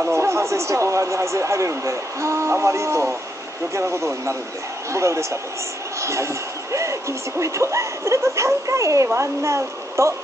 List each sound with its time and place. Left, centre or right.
0.1 s speech: right